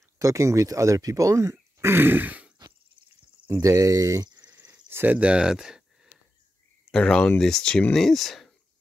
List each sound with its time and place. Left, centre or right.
0.2 s speech: right
3.6 s speech: right
4.8 s a sound: right; by 6.1 s centre
6.9 s speech: centre